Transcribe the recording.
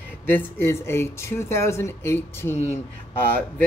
This is a 2018